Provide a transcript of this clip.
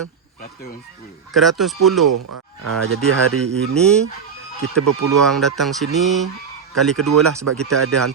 Keratun 10. Keratun 10. Jadi hari ini kita berpeluang datang sini kali kedua lah sebab kita ada.